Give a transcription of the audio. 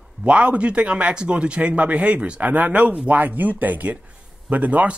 Why would you think I'm actually going to change my behaviors? And I know why you think it, but the narcissist